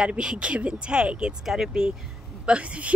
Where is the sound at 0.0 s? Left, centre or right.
Centre.